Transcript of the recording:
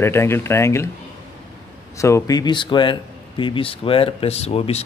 Right angle triangle. So PB square plus OB.